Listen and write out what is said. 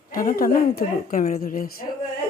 টানো টানো, আমি তো ক্যামেরা ধরে আছি।